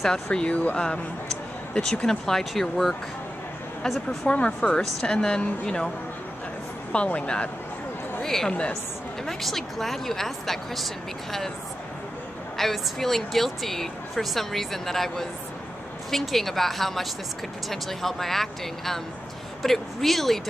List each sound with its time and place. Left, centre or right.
0.0 s speech: centre
1.7 s a woman's voice: centre
4.3 s speech: left
6.9 s speech: left
8.2 s a woman's voice: centre
12.5 s a woman's voice: centre